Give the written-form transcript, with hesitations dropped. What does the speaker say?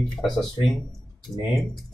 as a string name.